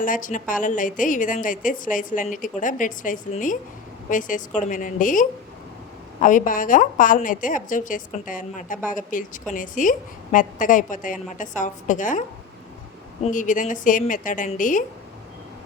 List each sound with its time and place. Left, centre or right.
0.0 s a woman's voice: left
13.3 s a woman's voice: left